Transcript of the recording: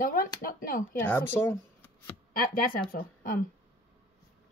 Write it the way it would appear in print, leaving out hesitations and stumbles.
No, run. No, no. Yeah. Absol? That's Absol.